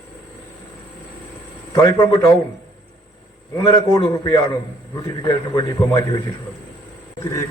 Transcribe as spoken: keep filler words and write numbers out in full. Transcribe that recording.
Taliparamba town മൂന്നര കോടി റുപ്യയാണ് ബ്യൂട്ടിഫിക്കേഷന് വേണ്ടി ഇപ്പോൾ മാറ്റി വെച്ചിട്ടുള്ളത്.